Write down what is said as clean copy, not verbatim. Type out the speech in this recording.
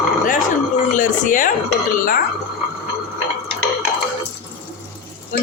Ration புழுங்கல் அரிசியை போட்டுடலாம்.